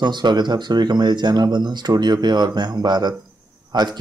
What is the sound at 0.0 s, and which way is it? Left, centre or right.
Speech, right.